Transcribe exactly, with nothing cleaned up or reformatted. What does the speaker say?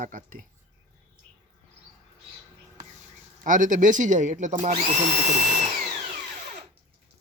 તાકાતથી. આ રીતે બેસી જાય એટલે તમે આ રીતે શેમ્પુ કરી શકો.